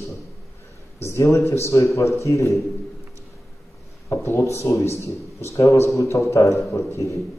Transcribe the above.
Сделайте в своей квартире оплот совести. Пускай у вас будет алтарь в квартире.